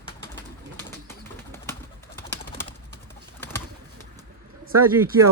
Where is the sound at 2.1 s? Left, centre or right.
Centre.